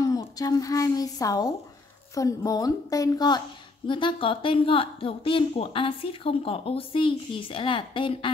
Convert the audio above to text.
126, phần 4, tên gọi. Người ta có tên gọi đầu tiên của axit không có oxy thì sẽ là tên.